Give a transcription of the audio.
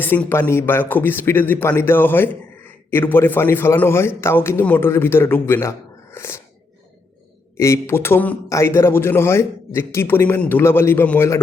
পানি বা খুব স্পিডে যদি পানি দেওয়া হয়, এর উপরে পানি ফালানো হয়, তাও কিন্তু মোটরের ভিতরে ঢুকবে না। এই প্রথম আই দ্বারা বোঝানো হয় যে কী পরিমাণ ধুলাবালি বা ময়লা।